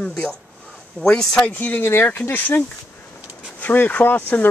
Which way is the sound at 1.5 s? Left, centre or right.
Left.